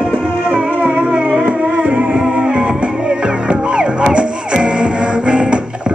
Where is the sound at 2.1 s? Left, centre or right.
Centre.